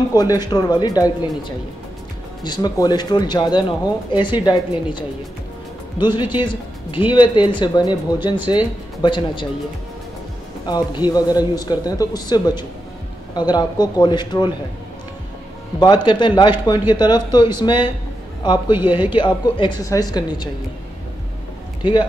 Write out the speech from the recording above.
Cholesterol वाली diet लेनी चाहिए, जिसमें कोलेस्ट्रॉल ज़्यादा ना हो, ऐसी डाइट लेनी चाहिए। दूसरी चीज़, घी व तेल से बने भोजन से बचना चाहिए। आप घी वगैरह यूज़ करते हैं तो उससे बचो अगर आपको कोलेस्ट्रॉल है। बात करते हैं लास्ट पॉइंट की तरफ, तो इसमें आपको यह है कि आपको एक्सरसाइज करनी चाहिए, ठीक है।